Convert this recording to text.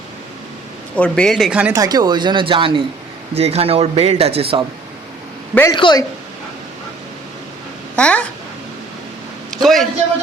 ওর belt এখানে থাকে, ওই জন্য জানে যে এখানে ওর বেল্ট আছে সব। বেল্ট কই? হ্যাঁ, কই?